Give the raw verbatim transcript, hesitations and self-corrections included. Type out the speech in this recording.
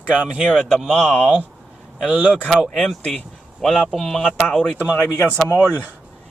I'm here at the mall and look how empty. Wala pong mga tao rito, mga kaibigan, sa mall.